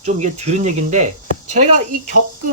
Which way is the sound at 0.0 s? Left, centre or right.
Right.